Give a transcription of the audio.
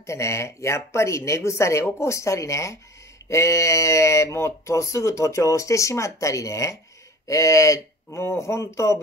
ってね、やっぱり根腐れ起こしたりね、もうすぐ徒長してしまったりね、もう本当。